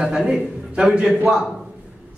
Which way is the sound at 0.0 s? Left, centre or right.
Centre.